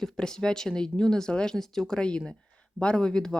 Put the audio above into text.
Присвячений Дню Незалежності України "Барви відваги".